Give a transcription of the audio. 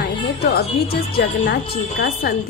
आए हैं। तो अभी जस्ट जगन्नाथ जी का संध्या।